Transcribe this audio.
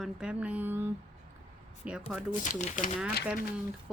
แป๊บหนึ่ง เดี๋ยวขอดูสูตรก่อนนะ แป๊บหนึ่งทุก